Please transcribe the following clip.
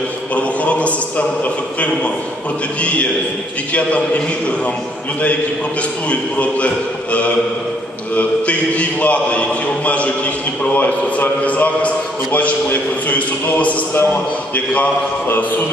Правоохоронна система ефективно протидіє пікетам і мітингам людей, які протестують проти тих дій влади, які обмежують їхні права і соціальний захист. Ми бачимо, як працює судова система, яка судить.